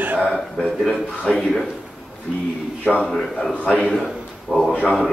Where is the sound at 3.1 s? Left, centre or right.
Centre.